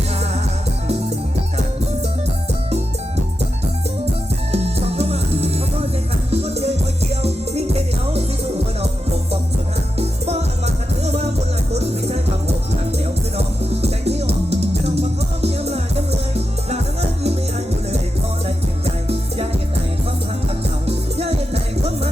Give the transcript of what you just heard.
ข้าง กัน สองเข้ามาเขาก็ใจขันคนเลยมาเกี่ยวมิ่งแค่เดียวที่สู้มาน้องปกป้องสุดทางบ่อันว่าขันเนื้อว่าบุญหลายบุญไม่ใช่คำหกหักเดียวคือน้องใจที่ออกให้น้องประคองยำลาจำเลยลาทั้งนั้นยิ้มไม่อายอยู่เลยพอได้เพียงใจอย่าเอ็ดใจความหักกับเจ้าอย่าเอ็ดใจความหัก